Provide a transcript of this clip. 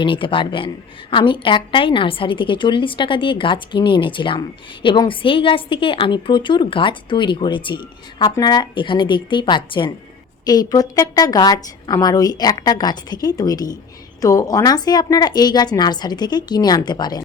নিতে পারবেন। আমি একটাই নার্সারি থেকে 40 টাকা দিয়ে গাছ কিনে এনেছিলাম এবং সেই গাছ থেকে আমি প্রচুর গাছ তৈরি করেছি। আপনারা এখানে দেখতেই পাচ্ছেন, এই প্রত্যেকটা গাছ আমার ওই একটা গাছ থেকেই তৈরি। তো অনায়াসে আপনারা এই গাছ নার্সারি থেকে কিনে আনতে পারেন।